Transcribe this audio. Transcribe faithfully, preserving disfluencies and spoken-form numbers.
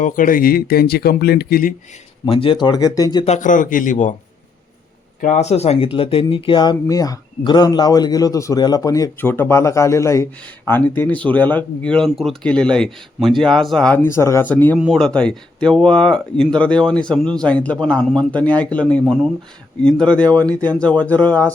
ही त्यांची कंप्लेंट केली, म्हणजे थोडक्यात त्यांची तक्रार केली बुवा. का असं सांगितलं त्यांनी की मी ग्रहण लावायला गेलो होतो सूर्याला, पण एक छोटं बालक आलेलं आहे आणि त्यांनी सूर्याला गिळंकृत केलेलं आहे, म्हणजे आज हा निसर्गाचा नियम मोडत आहे. तेव्हा इंद्रदेवाने समजून सांगितलं, पण हनुमंतांनी ऐकलं नाही. म्हणून इंद्रदेवानी त्यांचा वज्र.